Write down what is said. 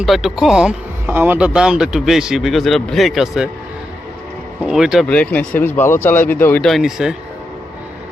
একটু কম, আমারটা দামটা একটু বেশি, because এটা ব্রেক আছে, ওইটা ব্রেক নেই। সেমিস ভালো চালাই বিদে ওইটাই নিছে।